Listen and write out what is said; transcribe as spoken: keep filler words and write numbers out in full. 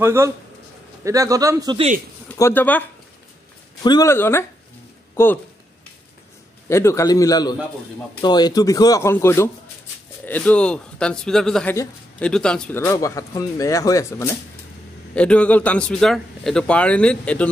হৈ গ'ল। এতিয়া গৌতম ছুটি, ক'ত যাবা? ফুৰিবলৈ যোৱা নে ক'ত? এইটো কালি মিলালো। তো এইটো বিষয়ে অকণ কৈ দিওঁ। এইটো ট্ৰান্সমিটাৰটো দেখাই দিয়া। এইটো ট্ৰান্সমিটাৰ, ৰ'ব, হাতখন বেয়া হৈ আছে মানে। এইটো হৈ গ'ল ট্ৰান্সমিটাৰ, এইটো পাৱাৰ ইউনিট, এইটো।